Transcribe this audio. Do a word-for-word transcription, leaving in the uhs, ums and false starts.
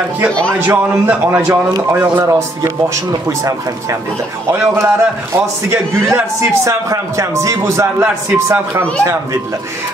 Ki onajonimni onajonimni oyoqlari ostiga boshimni qo'ysam ham kam dedi. Oyoqlari ostiga gullar sepsam ham kam, zebu zarlar sepsam ham kam dedilar.